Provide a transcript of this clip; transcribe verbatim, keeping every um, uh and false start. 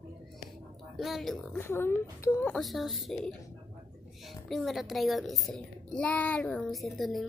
Me levanto, o sea, sí. Primero traigo mi celular, luego me siento en el